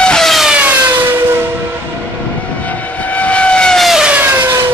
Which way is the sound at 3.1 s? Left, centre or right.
Left.